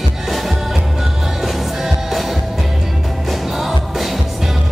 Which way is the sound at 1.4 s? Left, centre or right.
Centre.